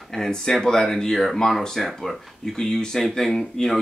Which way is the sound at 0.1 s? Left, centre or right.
Centre.